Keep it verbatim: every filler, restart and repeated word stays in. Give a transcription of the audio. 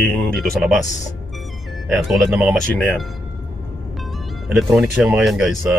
Dito sa labas. Ayan, tulad ng mga machine na yan. Electronics yung mga yan, guys. Uh,